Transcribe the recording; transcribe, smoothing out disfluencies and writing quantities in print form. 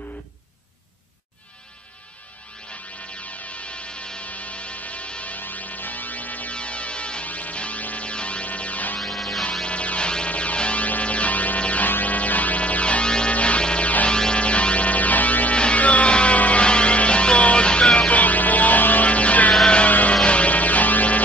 No, never.